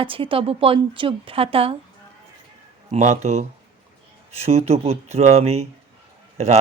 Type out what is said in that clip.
আছে তব পঞ্চভ্রাতা? মাত, সুতপুত্র আমি।